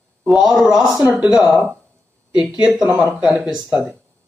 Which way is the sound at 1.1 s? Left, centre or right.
Centre.